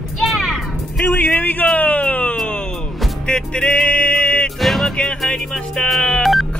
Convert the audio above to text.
Yeah! Here we go! てってれー、富山県入りました。